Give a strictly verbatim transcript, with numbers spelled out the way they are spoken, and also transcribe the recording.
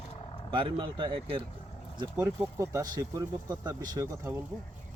বাড়ি মালটা একের যে পরিপক্কতা, সেই পরিপক্কতার বিষয়ে কথা বলবো।